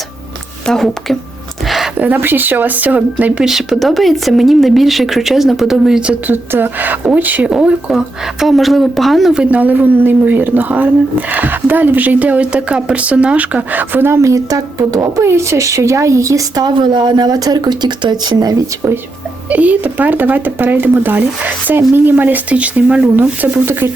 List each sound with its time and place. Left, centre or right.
0.6 s speech: centre
1.6 s a sound: centre
2.0 s speech: right
3.4 s speech: centre
6.0 s speech: centre
6.3 s speech: right
7.5 s speech: centre
9.3 s speech: centre; by 16.6 s right
16.6 s speech: right
18.8 s speech: right